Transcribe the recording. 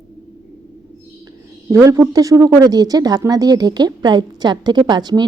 ঝোল ফুটতে শুরু করে দিয়েছে। ঢাকনা দিয়ে ঢেকে প্রায় 4 থেকে 5 মিনিট।